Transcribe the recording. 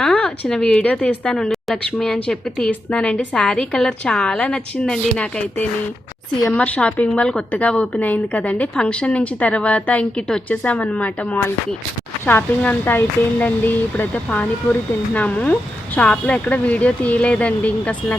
చిన్న వీడియో తీస్తాను లక్ష్మి అని చెప్పి తీస్తున్నానండి. శారీ కలర్ చాలా నచ్చిందండి నాకైతేని. CMR shopping mall కొత్తగా ఓపెన్ అయింది కదండి. ఫంక్షన్ నుంచి తర్వాత ఇంక ఇటు వచ్చేసామన్నమాట మాల్కి. షాపింగ్ అంతా అయిపోయిందండి. ఇప్పుడైతే పానీపూరి తింటున్నాము. షాప్లో ఎక్కడ వీడియో తీయలేదండి. ఇంక అసలు.